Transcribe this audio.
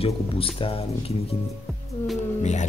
Byo kuboosta n'iki n'iki, mais hari.